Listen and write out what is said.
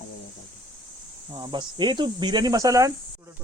हा बस. हे तू बिर्याणी मसाला आण.